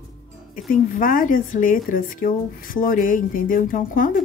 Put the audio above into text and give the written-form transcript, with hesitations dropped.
E tem várias letras que eu florei, entendeu? Então, quando eu